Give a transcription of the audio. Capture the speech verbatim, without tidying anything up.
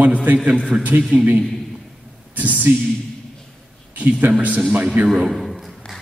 Want to thank them for taking me to see Keith Emerson, my hero.